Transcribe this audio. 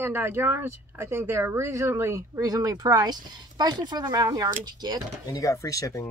HanDye jars. I think they're reasonably priced, especially for the amount of yardage you get. And you got free shipping.